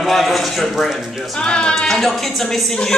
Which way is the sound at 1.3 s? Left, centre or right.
Centre.